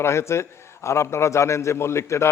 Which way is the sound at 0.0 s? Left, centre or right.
Left.